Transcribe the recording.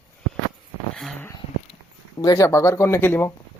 पेक्षा भाकर कोण नाही केली मग?